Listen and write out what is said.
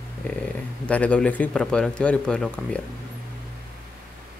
Darle doble clic para poder activar y poderlo cambiar.